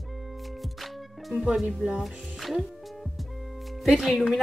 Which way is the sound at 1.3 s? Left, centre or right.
Centre.